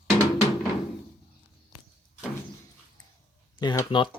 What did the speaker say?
นี่ครับน็อต